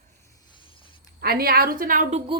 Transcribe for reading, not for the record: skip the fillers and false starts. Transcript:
आणि आरूचं नाव डुग्गू.